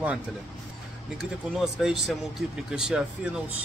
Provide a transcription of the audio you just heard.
Plantele. Din câte cunosc, aici se multiplică și afinul.